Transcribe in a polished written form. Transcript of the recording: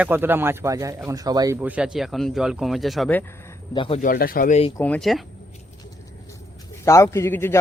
কতটা মাছ পাওয়া যায়। এখন সবাই বসে আছি, এখন জল কমেছে সবে, দেখো জলটা সবে এই কমেছে, তাও কিছু কিছু।